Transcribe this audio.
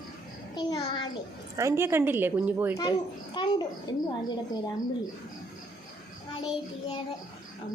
പിന്നെ ആടി. ആൻറ്റിയെ കണ്ടില്ലേ കുഞ്ഞു പോയിട്ട്? കണ്ടു. എന്തു ആന്റിയുടെ പേര്? അമ്പിളി. ആടി.